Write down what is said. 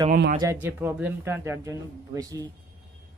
আমার মাজার যে প্রবলেমটা, যার জন্য বেশি।